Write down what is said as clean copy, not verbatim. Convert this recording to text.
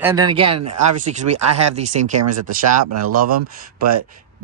And then again, obviously, because I have these same cameras at the shop and I love them, but